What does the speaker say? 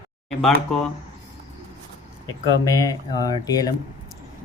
બાળકો એક મેં ટીએલએમ.